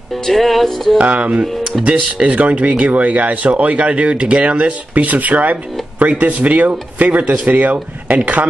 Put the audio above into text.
This is going to be a giveaway, guys. So all you gotta do to get in on this, be subscribed, rate this video, favorite this video, and comment.